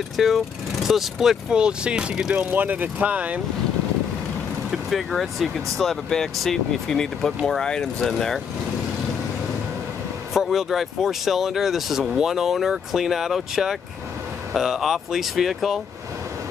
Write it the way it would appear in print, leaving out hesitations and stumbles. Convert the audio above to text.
Two. So split full seats, you can do them one at a time. Configure it so you can still have a back seat if you need to put more items in there. Front wheel drive 4-cylinder. This is a one owner, clean auto check, off-lease vehicle.